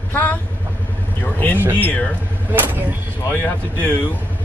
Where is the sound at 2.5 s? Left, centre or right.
Right.